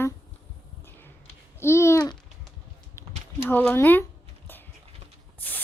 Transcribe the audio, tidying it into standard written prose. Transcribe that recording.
І головне.